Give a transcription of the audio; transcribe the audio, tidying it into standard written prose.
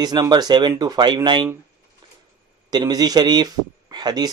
हदीस number 7259, Tirmidhi शरीफ हदीस।